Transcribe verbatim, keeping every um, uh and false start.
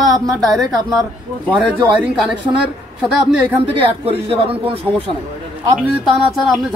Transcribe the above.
আপনার ডাইরেক্ট আপনার ঘরের যে ওয়ারিং কানেকশনের সাথে আপনি এখান থেকে অ্যাড করে দিতে পারবেন, কোনো সমস্যা নেই। আপনি যদি তা না চান, আপনি।